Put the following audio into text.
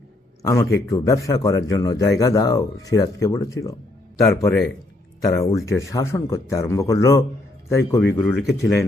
আমাকে একটু ব্যবসা করার জন্য জায়গা দাও, সিরাজকে বলেছিল। তারপরে তারা উল্টে শাসন করতে আরম্ভ করলো। তাই কবিগুরু লিখেছিলেন।